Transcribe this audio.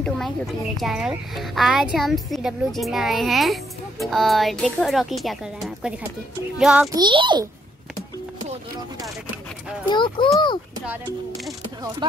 To my YouTube channel. आज हम CWG में आए हैं और देखो रॉकी क्या कर रहा है, मैं आपको दिखाती हूँ। रॉकी।